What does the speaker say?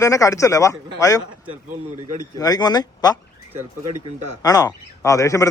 എന്നെ കടിച്ചല്ലേ? വാ വായോ. ചെലപ്പോ ഒന്നുകൂടി കടിക്കും. കടിക്കും, വന്നേ വാ. ചെലപ്പോ കടിക്കണ്ടാ. ആണോ? ആ ദേഷ്യം.